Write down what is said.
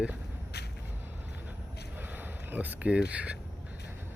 আজকের।